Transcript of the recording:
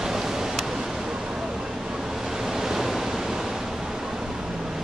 (no speech)